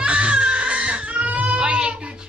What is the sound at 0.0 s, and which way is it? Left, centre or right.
Baby cry, right.